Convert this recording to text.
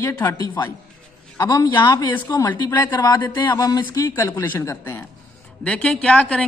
ये 35। अब हम यहाँ पे इसको मल्टीप्लाई करवा देते हैं। अब हम इसकी कैलकुलेशन करते हैं। देखें क्या करेंगे।